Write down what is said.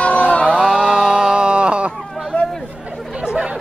Oh.